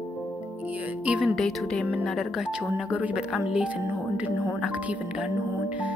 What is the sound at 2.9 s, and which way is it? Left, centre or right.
Speech, centre.